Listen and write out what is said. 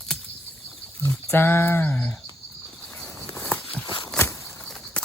นี่จ้า